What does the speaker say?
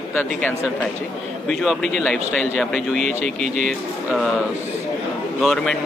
Cancer થાય છે. બીજું, આપણી જે લાઈફસ્ટાઈલ છે, આપણે જોઈએ છે કે જે ગવર્મેન્ટ.